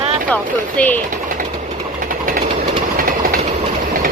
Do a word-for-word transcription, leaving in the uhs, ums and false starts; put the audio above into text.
สองศูนย์สี่